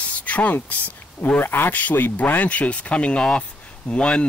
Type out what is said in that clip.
Trunks were actually branches coming off one